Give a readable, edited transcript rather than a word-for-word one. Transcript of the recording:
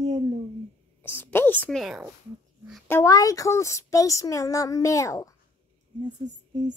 Yellow. Space mail. The why called space mail, not mail? Nasa space.